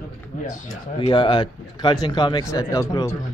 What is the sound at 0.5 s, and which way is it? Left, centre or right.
Speech, centre.